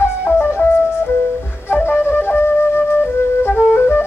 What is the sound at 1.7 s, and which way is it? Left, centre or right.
Wind instrument, left.